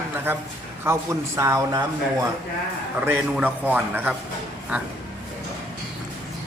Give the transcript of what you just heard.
นะครับข้าวปุ้นซาวน้ำนัว เรนูนครนะครับอ่ะ